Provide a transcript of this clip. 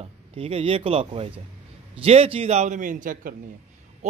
ठीक है, ये क्लॉकवाइज है। ये चीज़ आपने मेन चेक करनी है।